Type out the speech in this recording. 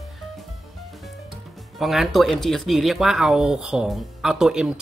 เพราะงั้นตัว MgSb เรียกว่าเอาตัว Mg